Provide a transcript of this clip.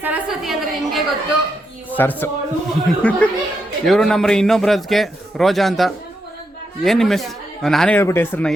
ಸರಸ್ವತಿ ಅಂದ್ರೆ ನಿಮ್ಗೆ ಗೊತ್ತು. ಸರ್ಸು. ಇವರು ನಮ್ಮ ಇನ್ನೊಬ್ರು ಅದಕ್ಕೆ ರೋಜಾ ಅಂತ. ಏನು ನಿಮ್ಮ ಹೆಸ್ರು? ನಾನೇ ಹೇಳ್ಬಿಟ್ಟೆ ಹೆಸ್ರನ್ನ.